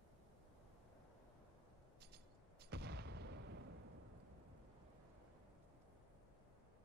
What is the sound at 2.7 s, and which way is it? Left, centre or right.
Artillery fire, right.